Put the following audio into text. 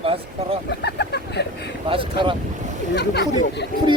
마스카라. 마스카라. 이거 풀이.